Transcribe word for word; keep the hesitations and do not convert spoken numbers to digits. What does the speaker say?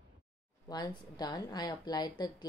Once done, I applied the